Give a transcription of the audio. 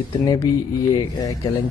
जितने भी ये।